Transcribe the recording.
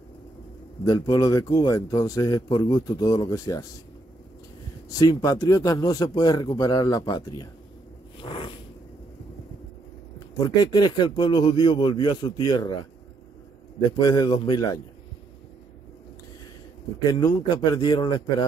del pueblo de Cuba, entonces es por gusto todo lo que se hace. Sin patriotas no se puede recuperar la patria. ¿Por qué crees que el pueblo judío volvió a su tierra después de 2000 años? Porque nunca perdieron la esperanza.